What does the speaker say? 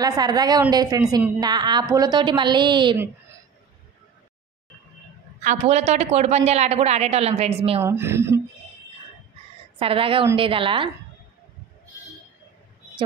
సరదాగా ఉండేది ఫ్రెండ్స్. ఆ పూలతోటి మళ్ళీ ఆ పూలతోటి కోడిపందాల ఆట కూడా ఆడేటోళ్ళం ఫ్రెండ్స్ మేము. సరదాగా ఉండేది అలా.